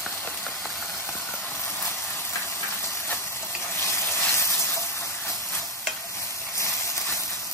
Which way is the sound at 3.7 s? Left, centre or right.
Left.